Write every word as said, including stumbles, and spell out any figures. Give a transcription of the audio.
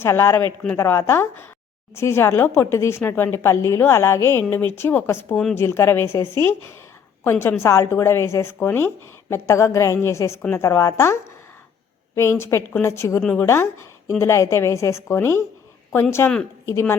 చల్లారబెట్టుకున్న తర్వాత మిక్సీ జార్లో పొట్టు తీసినటువంటి పల్లీలు, అలాగే ఎండుమిర్చి, ఒక స్పూన్ జీలకర్ర వేసేసి కొంచెం సాల్ట్ కూడా వేసేసుకొని మెత్తగా గ్రైండ్ చేసేసుకున్న తర్వాత వేయించి పెట్టుకున్న చిగురును కూడా ఇందులో అయితే వేసేసుకొని కొంచెం ఇది మన.